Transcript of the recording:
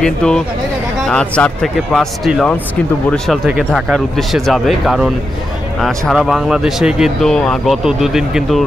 কিন্তু 4 থেকে 5টি লঞ্চ কিন্তু বরিশাল থেকে ঢাকার উদ্দেশ্যে যাবে, কারণ সারা বাংলাদেশেই কিন্তু গত দুদিন কিন্তু